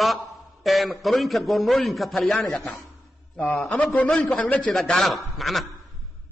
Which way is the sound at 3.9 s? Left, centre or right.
Centre.